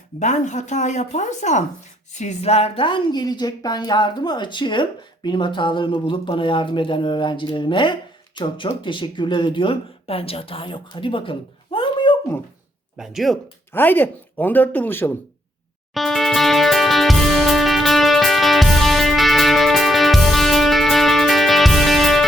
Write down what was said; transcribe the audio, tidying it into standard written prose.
Ben hata yaparsam sizlerden gelecek ben yardıma açığım. Benim hatalarımı bulup bana yardım eden öğrencilerime çok çok teşekkürler ediyorum. Bence hata yok. Hadi bakalım. Var mı yok mu? Bence yok. Haydi 14'te buluşalım.